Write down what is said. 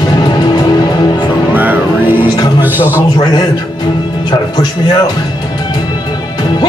From Matt Reeves. Carmine Falcone's right hand. Try to push me out.